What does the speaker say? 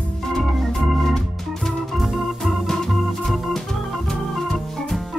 (no speech)